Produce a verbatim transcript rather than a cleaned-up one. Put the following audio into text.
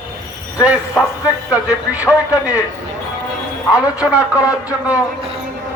যে সাবজেক্টটা, যে বিষয়টা নিয়ে আলোচনা করার জন্য।